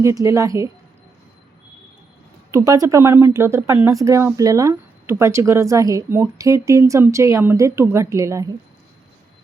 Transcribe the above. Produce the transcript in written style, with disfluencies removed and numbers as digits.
घेतलेलं आहे. तुपाचं प्रमाण म्हटलं तर 50 ग्रॅम आपल्याला तुपाची गरज आहे. मोठे 3 चमचे यामध्ये तूप घातलेलं आहे.